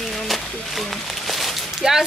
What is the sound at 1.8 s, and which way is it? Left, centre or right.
Speech, centre.